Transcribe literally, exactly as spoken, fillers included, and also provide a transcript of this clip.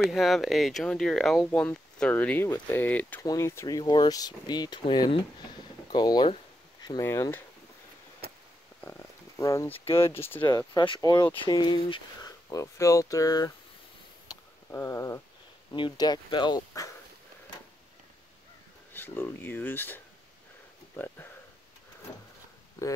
We have a John Deere L one thirty with a twenty-three horse V-twin Kohler Command. Uh, runs good. Just did a fresh oil change, oil filter, uh, new deck belt. It's a little used, but.